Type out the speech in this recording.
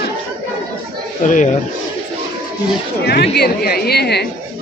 अरे यार क्या गिर गया ये है।